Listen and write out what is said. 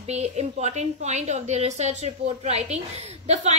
Important point of the research report writing. The